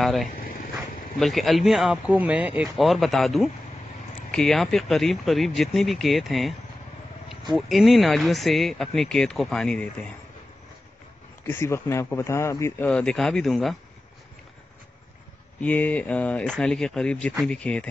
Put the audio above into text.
आ रहे हैं। बल्कि अलमिया आपको मैं एक और बता दूं कि यहाँ पे करीब करीब जितनी भी खेत हैं वो इन्हीं नालियों से अपनी खेत को पानी देते हैं। किसी वक्त मैं आपको दिखा भी दूंगा। ये इस नाली के करीब जितनी भी खेत हैं।